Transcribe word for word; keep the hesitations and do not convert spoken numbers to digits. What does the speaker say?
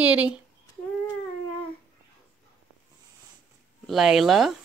Kitty. Layla.